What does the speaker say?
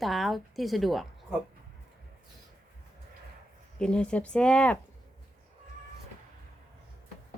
ตาเอาที่สะดวก ครับ กินให้แซ่บๆ